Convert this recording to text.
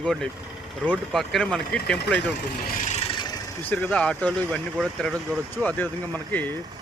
ఇదిగోండి, రోడ్డు పక్కనే మనకి టెంపుల్ అయితే ఉంటుంది. చూసారు కదా, ఆటోలు ఇవన్నీ కూడా తిరగడం చూడొచ్చు. అదేవిధంగా మనకి